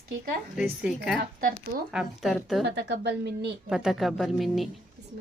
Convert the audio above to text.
Rizqika. Rizqika. Aftartu. Aftartu. Fataqabbal minni. Fataqabbal minni.